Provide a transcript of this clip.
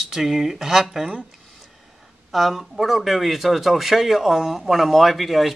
To happen. What I'll do is I'll show you on one of my videos.